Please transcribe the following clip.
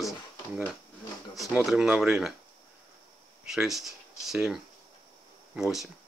Да. Смотрим на время. 6, 7, 8.